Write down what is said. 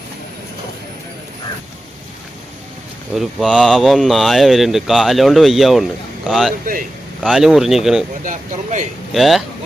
ഒരു പാവം നായ വരുന്നുണ്ട്. കാലോണ്ട് വയ്യാവുണ്ട്, കാല് മുറിഞ്ഞിക്കണ്. ഏ?